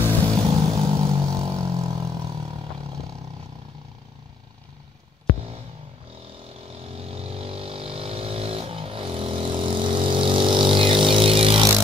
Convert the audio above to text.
(no speech)